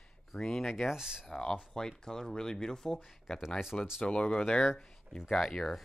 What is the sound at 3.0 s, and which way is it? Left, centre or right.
Speech, centre.